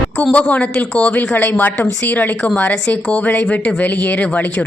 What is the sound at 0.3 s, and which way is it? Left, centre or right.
A woman's voice, left.